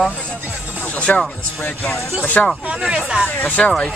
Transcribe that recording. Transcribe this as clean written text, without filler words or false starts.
Michelle. Michelle. Michelle, are you